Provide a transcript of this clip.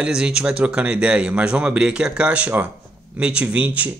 A gente vai trocando ideia aí, mas vamos abrir aqui a caixa, ó. Mate 20.